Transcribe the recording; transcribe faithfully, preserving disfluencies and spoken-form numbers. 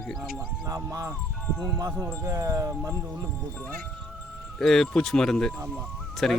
ஆமாம், நான் மா மூணு மாதம் ஒருக்க மருந்து உள்ளுக்கு போட்டுருவேன். பூச்சி மருந்து. ஆமாம். சரிங்க.